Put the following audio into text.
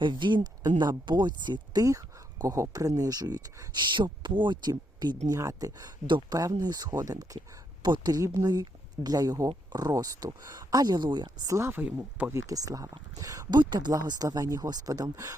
Він на боці тих, кого принижують, щоб потім підняти до певної сходинки, потрібної для його росту. Алілуя! Слава йому повіки слава! Будьте благословені Господом!